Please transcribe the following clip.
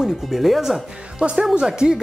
Único, beleza? Nós temos aqui,